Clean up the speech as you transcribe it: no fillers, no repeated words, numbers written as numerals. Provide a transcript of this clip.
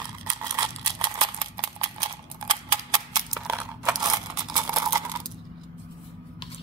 (no speech)